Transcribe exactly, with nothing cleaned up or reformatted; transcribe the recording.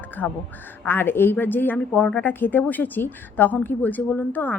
খাবো। আর এইবার যেই আমি পরোটাটা খেতে বসেছি, তখন কি বলছে বলুন তো?